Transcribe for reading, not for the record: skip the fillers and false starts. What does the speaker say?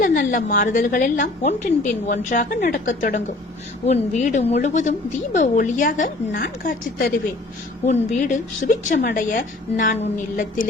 நல்ல மாறுதல்கள் எல்லாம் ஒன்றின் பின் ஒன்றாக நடக்கத் தொடங்கும். உன் வீடு முழுவதும் தீப ஒளியாக நான் காட்சி தருவேன். உன் வீடு சுபிட்சமடைய நான் உன் இல்லத்தில்.